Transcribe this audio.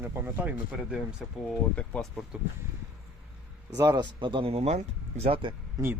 Не пам'ятаю, ми передивимося по техпаспорту. Зараз, на даний момент, взяти ніде.